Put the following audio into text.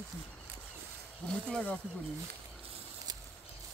Ficou muito legal o figurino.